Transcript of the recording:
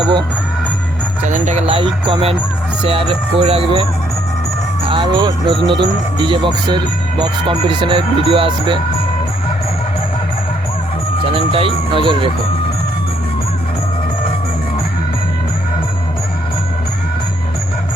চ্যানেলটাকে like, comment, share করে রাখবে। আরও নতুন নতুন ডিজে বক্সের বক্স কম্পিটিশনের ভিডিও আসবে, চ্যানেলটাই নজর রেখো।